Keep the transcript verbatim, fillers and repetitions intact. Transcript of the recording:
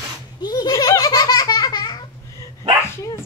She is.